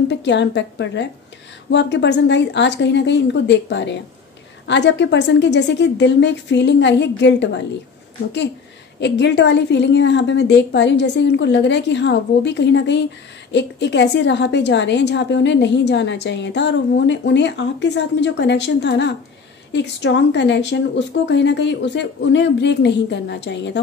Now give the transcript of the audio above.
उन पर क्या इम्पैक्ट पड़ रहा है, वो आपके पर्सन गाइस आज कहीं ना कहीं इनको देख पा रहे हैं। आज आपके पर्सन के जैसे कि दिल में एक फीलिंग आई है गिल्ट वाली, ओके, एक गिल्ट वाली फीलिंग है यहाँ पे मैं देख पा रही हूँ, जैसे कि उनको लग रहा है कि हाँ वो भी कहीं ना कहीं एक ऐसी राह पे जा रहे हैं जहाँ पे उन्हें नहीं जाना चाहिए था, और उन्हें आपके साथ में जो कनेक्शन था ना, एक स्ट्रॉन्ग कनेक्शन, उसको कहीं ना कहीं उसे उन्हें ब्रेक नहीं करना चाहिए था।